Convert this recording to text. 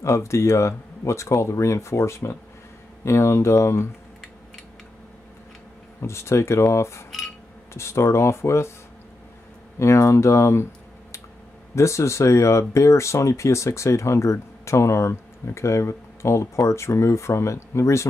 Of the what's called the reinforcement. And I'll just take it off to start off with. And this is a bare Sony PSX 800 tonearm, okay, with all the parts removed from it. And the reason